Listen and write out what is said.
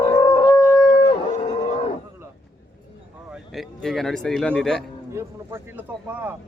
ಈಗ ನೋಡಿ ಸರ್, ಇಲ್ಲೊಂದಿದೆ.